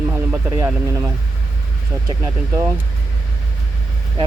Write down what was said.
Mahal ng baterya, alam niyo naman. So check natin tong.